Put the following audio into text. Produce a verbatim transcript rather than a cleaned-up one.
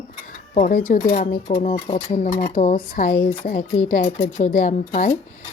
পরে যদি আমি কোনো পছন্দ মতো সাইজ একই টাইপের যদি আমি পাই।